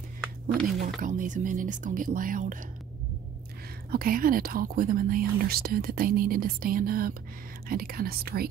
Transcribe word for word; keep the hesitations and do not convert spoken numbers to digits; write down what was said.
Let me work on these a minute. It's gonna get loud. Okay, I had a talk with them and they understood that they needed to stand up. I had to kind of straighten.